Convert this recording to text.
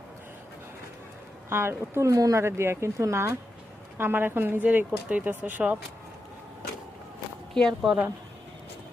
আর তুলমু ওনারে দিয়া, কিন্তু না, আমার এখন নিজেরই করতে হইতেছে সব। কি আর করার।